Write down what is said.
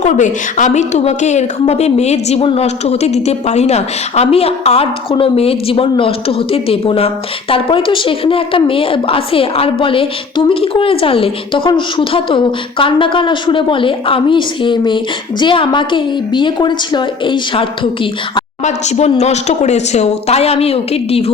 করবে? আমি তোমাকে এরকমভাবে মেয়ের জীবন নষ্ট হতে দিতে পারি না। আমি আর কোনো মেয়ের জীবন নষ্ট হতে দেব না। তারপরে তো সেখানে একটা মেয়ে আসে আর বলে, তুমি কি করে জানলে? তখন সুধা তো কান্না কান্না সুরে বলে, আমি সে মেয়ে যে আমাকে বিয়ে করেছিল এই সার্থকী, আমার জীবন নষ্ট করেছে ও, তাই আমি ওকে ডিভোর্স।